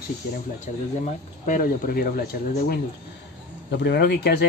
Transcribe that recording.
Si quieren flashar desde Mac, pero yo prefiero flashar desde Windows. Lo primero que hay que hacer